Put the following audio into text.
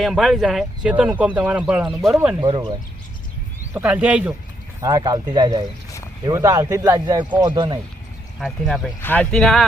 સંભાળી જાય, શેતરનું કામ તમારે સંભાળવાનું, બરોબર ને? બરોબર. તો કાલથી આવી જાઓ. હા, કાલથી જ આવી જાય. એવું તો હાલથી જ લાગી જાય, કોઈ વાંધો નહીં. હાલથી ના ભાઈ, હાલથી ના.